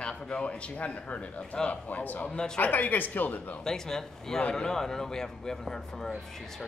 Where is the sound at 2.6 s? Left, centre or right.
Left.